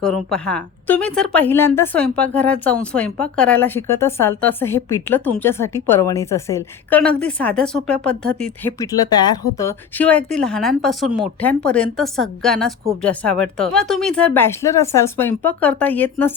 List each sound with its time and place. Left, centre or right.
0.0 s a woman's voice: centre